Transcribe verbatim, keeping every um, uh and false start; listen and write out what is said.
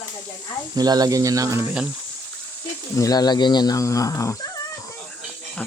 Nilalagyan niya ng ano ba yan? Nilalagyan niya ng ah,